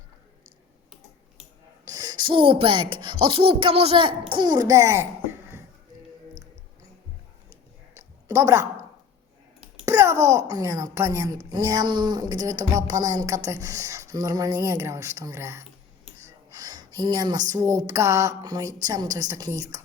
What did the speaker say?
Słupek! Od słupka może. Kurde! Dobra. Brawo! Nie no, panie, nie, gdyby to była panenka, to normalnie nie grał już w tą grę. I nie ma słupka. No i czemu to jest tak nisko?